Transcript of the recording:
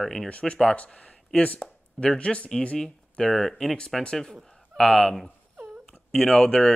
In your Switchbox is they're just easy. They're inexpensive. You know,